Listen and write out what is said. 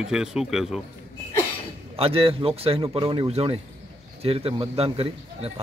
છે, શું કહેશો? આજે લોકશાહીનું પર્વની ઉજવણી જે રીતે મતદાન કરી અને